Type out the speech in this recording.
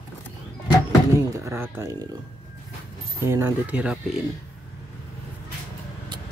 Ini enggak rata ini loh. Ini nanti dirapiin.